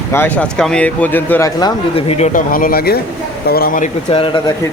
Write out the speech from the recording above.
Guys, আজকে আমি এই পর্যন্ত রাখলাম। যদি ভিডিওটা ভালো লাগে তারপর আমার একটু চেহারাটা দেখিয়ে।